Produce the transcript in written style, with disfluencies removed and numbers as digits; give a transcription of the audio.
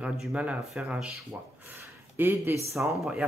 Du mal à faire un choix. Et décembre, et